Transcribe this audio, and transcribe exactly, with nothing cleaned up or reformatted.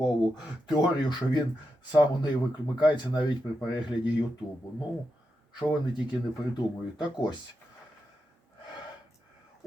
Теорію, що він сам у неї вимикається навіть при перегляді Ютубу. Ну, що вони тільки не придумують. Так ось.